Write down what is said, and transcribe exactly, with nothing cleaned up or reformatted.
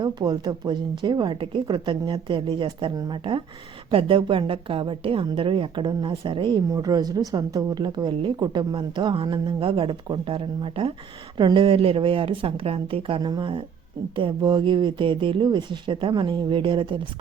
పూలతో పూజించి వాటికి కృతజ్ఞత తెలియజేస్తారనమాట. పెద్ద పండగ కాబట్టి అందరూ ఎక్కడున్నా సరే ఈ మూడు రోజులు సొంత ఊర్లకు వెళ్ళి కుటుంబంతో ఆనందంగా గడుపుకుంటారనమాట. రెండు వేల ఇరవై ఆరు సంక్రాంతి, కనుమ, భోగి తేదీలు విశిష్టత మనం ఈ వీడియోలో తెలుసుకుందాం.